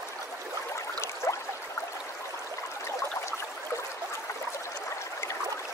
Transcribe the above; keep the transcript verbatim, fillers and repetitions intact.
(no speech)